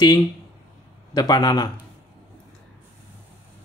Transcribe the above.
The banana.